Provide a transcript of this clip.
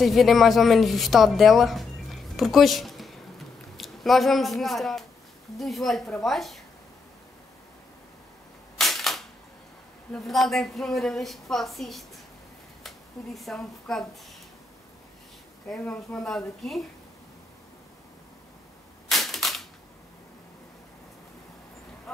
Vocês verem mais ou menos o estado dela, porque hoje nós vamos mostrar do joelho para baixo. Na verdade é a primeira vez que faço isto, por isso é um bocado. Ok, vamos mandar daqui.